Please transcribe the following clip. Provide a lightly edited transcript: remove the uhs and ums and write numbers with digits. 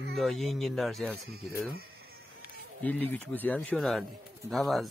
Bundoq yengil narsa ham sinib ketadi. 53 bo'lsa ham ishonardik. Damas.